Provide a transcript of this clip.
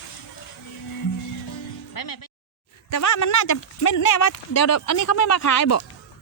ไปไหมไป แต่ว่ามันน่าจะไม่แน่ว่าเดี๋ยวอันนี้เขาไม่มาขายบอก